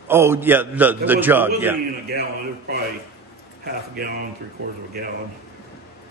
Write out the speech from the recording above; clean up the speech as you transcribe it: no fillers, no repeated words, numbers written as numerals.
Oh, yeah, the jug, It wasn't even a gallon. It was probably half a gallon, 3/4 of a gallon.